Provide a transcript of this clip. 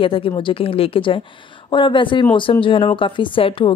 था कि मुझे कहीं लेके जाएं। और अब वैसे भी मौसम जो है ना वो काफ़ी सेट हो।